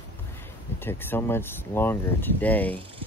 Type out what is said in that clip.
It took so much longer today.